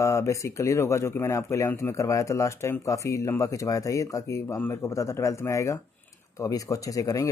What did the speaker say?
Basic clear होगा, जो कि मैंने आपको 11th में करवाया था लास्ट टाइम, काफ़ी लंबा खिंचवाया था ये, ताकि अब मेरे को पता था 12th में आएगा, तो अभी इसको अच्छे से करेंगे।